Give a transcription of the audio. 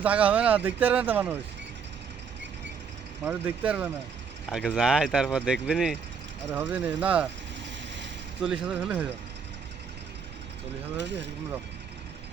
জায়গা হবে না, দেখতে পারবে না তো মানুষ, মানুষ দেখতে পারবে না। আগে যায় তারপর দেখবে নি। আর হবে না, না 40,000 হলে হয়ে যাবে, 40,000 হলে কোনো ব্যাপার।